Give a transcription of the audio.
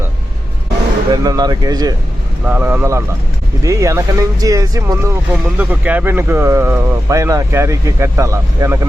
2.5 KG 400 అంట. ఇది వెనక నుంచి వేసి ముందుకు క్యాబిన్కు పైన క్యారీకి కట్టాల. వెనక.